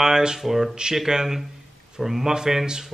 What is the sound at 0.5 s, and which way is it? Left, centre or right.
A man's voice, centre.